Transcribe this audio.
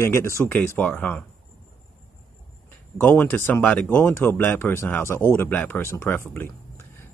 Didn't get the suitcase part, huh? Go into a black person's house, an older black person preferably.